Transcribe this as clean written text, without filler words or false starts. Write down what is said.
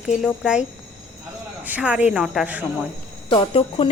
এলো প্রায় 9:30টার সময়। ততক্ষণে।